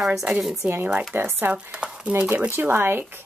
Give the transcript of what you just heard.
I didn't see any like this. So, you know, you get what you like.